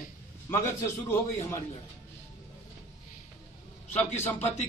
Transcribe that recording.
मगध से शुरू हो गई हमारी लड़ाई। सबकी संपत्ति।